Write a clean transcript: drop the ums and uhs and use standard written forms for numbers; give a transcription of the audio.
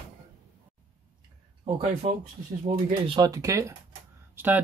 Okay folks, this is what we get inside the kit. Standard.